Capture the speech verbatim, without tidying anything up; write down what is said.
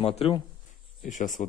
Смотрю, и сейчас вот.